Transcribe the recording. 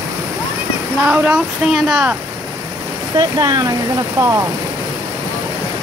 No, don't stand up. Sit down or you're gonna fall.